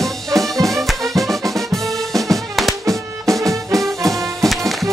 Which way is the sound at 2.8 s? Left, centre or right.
Right.